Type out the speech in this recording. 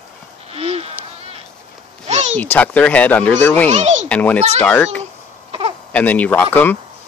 You tuck their head under their wing, and when it's dark, and then you rock them.